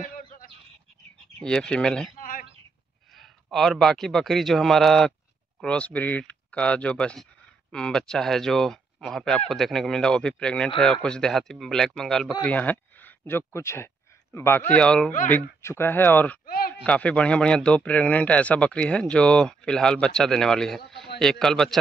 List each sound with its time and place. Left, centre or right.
1.4 s a man's voice: centre
3.5 s a man's voice: centre
5.6 s a man's voice: centre
12.4 s speech: left
14.8 s a man's voice: centre
15.6 s a man's voice: left; by 21.7 s centre